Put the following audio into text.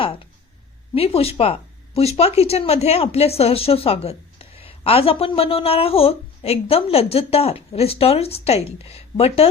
मी पुष्पा, पुष्पा किचनमध्ये आपले सहर्ष स्वागत. आज आपण बनवणार आहोत एकदम लज्जतदार restaurant style butter.